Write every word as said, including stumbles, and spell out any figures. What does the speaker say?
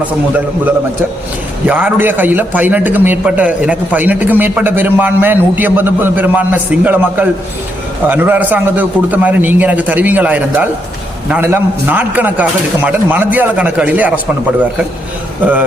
முதல் முதலமைச்சர் யாருடைய கையில் பதினெட்டுக்கு மேற்பட்ட, எனக்கு பதினெட்டுக்கு மேற்பட்ட பெரும்பான்மை, நூற்றி ஐம்பது பெரும்பான்மை சிங்கள மக்கள் அனுர அரசாங்கத்துக்கு கொடுத்த மாதிரி நீங்கள் எனக்கு தருவீங்களா இருந்தால் நான் எல்லாம் நாட்கணக்காக இருக்க மாட்டேன். மனத்தியால கணக்குகளிலே அரெஸ்ட் பண்ணப்படுவார்கள். அஹ்.